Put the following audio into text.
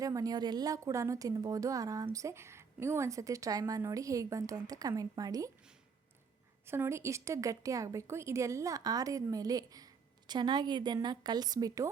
ಮನೆಯವರೆಲ್ಲ ಕೂಡ ತಿನ್ಬೋದು ಆರಾಮ್ಸೆ. ನೀವು ಒಂದ್ಸತಿ ಟ್ರೈ ಮಾಡಿ ನೋಡಿ, ಹೇಗೆ ಬಂತು ಅಂತ ಕಮೆಂಟ್ ಮಾಡಿ. ಸೊ ನೋಡಿ, ಇಷ್ಟು ಗಟ್ಟಿ ಆಗಬೇಕು. ಇದೆಲ್ಲ ಆರಿದ ಮೇಲೆ ಚೆನ್ನಾಗಿ ಇದನ್ನು ಕಲಿಸ್ಬಿಟ್ಟು.